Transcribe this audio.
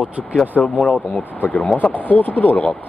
突っ切らしてもらおうと思ってたけど、まさか高速道路が。